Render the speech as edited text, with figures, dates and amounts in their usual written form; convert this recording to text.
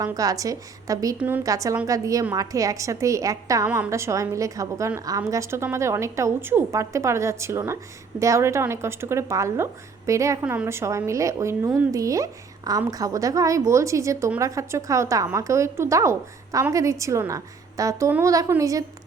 লঙ্কা আছে, তা বিট নুন কাঁচা লঙ্কা দিয়ে মাঠে একসাথেই একটা আম আমরা সবাই মিলে খাবো, কারণ আম গাছটা তো আমাদের অনেকটা উঁচু, পারতে পারা যাচ্ছিলো না। দেওর এটা অনেক কষ্ট করে পারলো, পেরে এখন আমরা সবাই মিলে ওই নুন দিয়ে আম খাবো। দেখো আমি বলছি যে তোমরা খাচ্ছ খাও, তা আমাকেও একটু দাও, তা আমাকে দিচ্ছিল না। তা তনুও দেখো নিজের।